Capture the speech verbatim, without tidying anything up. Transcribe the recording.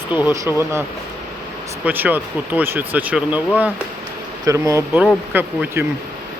З того, що вона спочатку точиться чорнова, термообробка, потім.